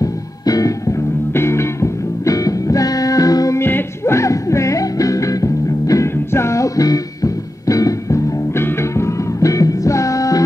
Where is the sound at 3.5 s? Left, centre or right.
Left.